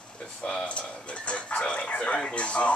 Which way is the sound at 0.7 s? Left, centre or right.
Left.